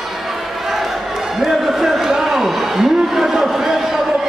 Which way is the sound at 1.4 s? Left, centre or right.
Centre.